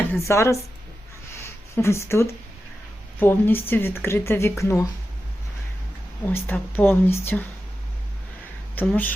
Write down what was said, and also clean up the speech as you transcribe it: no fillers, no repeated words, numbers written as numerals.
Зараз ось тут повністю відкрите вікно. Ось так повністю. Тому що